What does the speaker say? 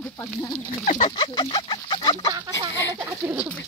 Pag na. Nagsaka-saka na sa Ate Ruby.